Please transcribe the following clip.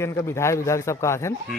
इनका विधायक सब कहा थे।